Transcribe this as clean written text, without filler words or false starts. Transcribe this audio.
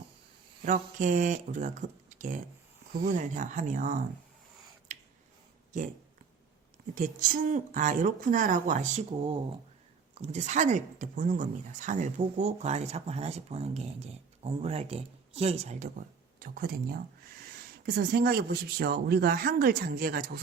이렇게 우리가 이렇게 구분을 하면 이게 대충 아 이렇구나라고 아시고 먼저 산을 보는 겁니다. 산을 보고 그 안에 작품 하나씩 보는 게 이제 공부를 할 때 기억이 잘 되고 좋거든요. 그래서 생각해 보십시오. 우리가 한글 창제가 조선